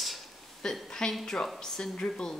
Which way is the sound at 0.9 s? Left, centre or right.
Centre.